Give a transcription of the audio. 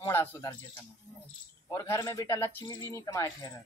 मुड़ा सुधर जे तुम्हारा। और घर में बेटा लक्ष्मी भी नहीं तुम्हारे ठहरे।